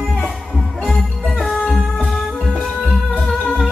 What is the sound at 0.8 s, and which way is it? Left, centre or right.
Music, centre.